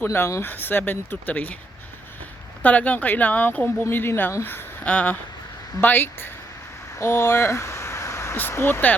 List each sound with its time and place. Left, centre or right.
0.0 s a woman's voice: left
2.6 s speech: left
3.8 s a woman's voice: left
4.4 s a woman's voice: left
7.0 s a sound: left
8.5 s a woman's voice: left